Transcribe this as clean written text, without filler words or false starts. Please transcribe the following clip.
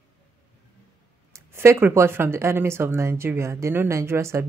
Fake report from the enemies of Nigeria. They know Nigeria sabi.